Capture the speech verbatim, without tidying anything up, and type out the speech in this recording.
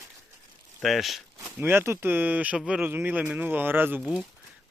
Теж. Ну, я тут, е, щоб ви розуміли, минулого разу був.